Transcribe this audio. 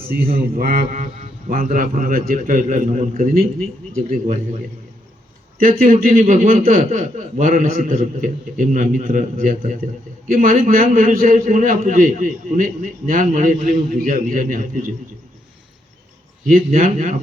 સિંહ, વાઘ, વાંદરા પાંદરા જેટલા એટલા નમન કરીને જગડે વાહ્યા ગયા. ત્યાંથી ઉઠીને ભગવંત વારાણસી તરફ ગયા. એમના મિત્ર જ્યાં હતા ત્યાં કે મારે જ્ઞાન મળ્યું છે, કોને આપવું જોઈએ? કોને જ્ઞાન મળે એટલે હું બીજાને આપવું જોઈએ. એ જ્ઞાન.